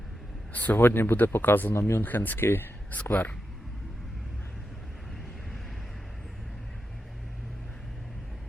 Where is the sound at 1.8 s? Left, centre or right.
Left.